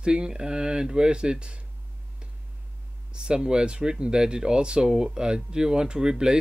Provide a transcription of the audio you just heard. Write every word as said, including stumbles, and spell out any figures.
And where is it? Somewhere it's written that it also, uh, do you want to replace